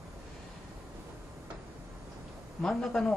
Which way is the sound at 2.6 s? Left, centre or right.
Centre.